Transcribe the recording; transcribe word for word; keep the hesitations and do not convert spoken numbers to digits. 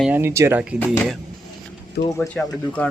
અહીંયા નીચે રાખી દઈએ. તો પછી આપણી દુકાન.